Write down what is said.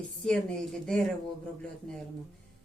Стіни или дерево обробляти, наверное.